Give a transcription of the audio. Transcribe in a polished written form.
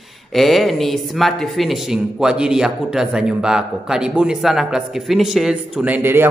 Ni smart finishing kwa ajili ya kuta za nyumba yako. Karibuni sana Classic Finishes, tunaendelea.